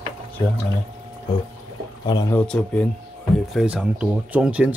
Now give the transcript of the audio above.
这样按呢，好，啊，然后这边也非常多，中间。